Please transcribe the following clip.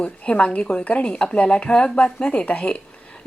हेमांगी कुलकर्णी आपल्याला ठळक बातम्या देत आहे.